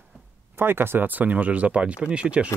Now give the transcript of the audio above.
Fajka sobie, co nie możesz zapalić. Pewnie się cieszy,